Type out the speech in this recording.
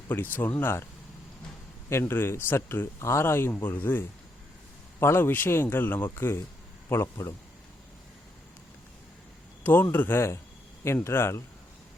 இப்படி சொன்னார் என்று சற்று ஆராயும் பொழுது பல விஷயங்கள் நமக்கு புலப்படும். தோன்றுக என்றால்